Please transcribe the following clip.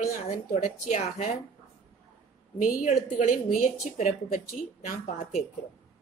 அதன் தொடர்ச்சியாக மெய்யெழுத்துகளின் முயற்சி பிறப்பு பற்றி நாம் பார்க்க இருக்கிறோம்.